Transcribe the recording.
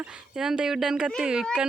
ఇదంతా చూడ్డానికి వస్తే ఇక్కడ.